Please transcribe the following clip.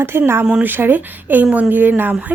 নাম অনুসারে এই মন্দিরের নাম হয়।